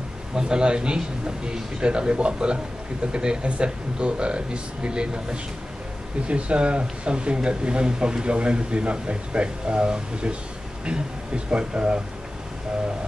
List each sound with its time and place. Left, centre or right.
0.4 s speech: right